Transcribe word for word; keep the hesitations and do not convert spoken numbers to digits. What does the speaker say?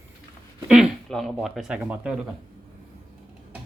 ลองเอาบอร์ดไปใส่กับมอเตอร์ดูก่อน